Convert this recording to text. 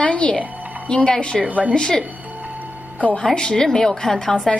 三爷应该是文士。苟寒食没有看唐三。